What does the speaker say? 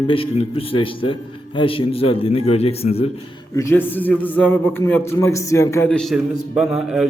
25 günlük bir süreçte her şeyin düzeldiğini göreceksinizdir. Ücretsiz yıldızname bakımı yaptırmak isteyen kardeşlerimiz bana.